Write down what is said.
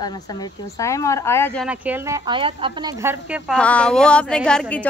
मैं समेटती हूँ। साइम और आया जो है ना खेल रहे हैं। आया अपने घर के पास। हाँ, वो अपने घर की।